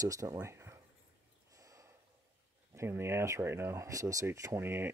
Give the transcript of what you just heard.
Consistently. Pain in the ass right now. Says H28.